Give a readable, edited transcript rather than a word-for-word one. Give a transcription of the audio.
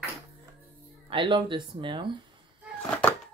I love the smell.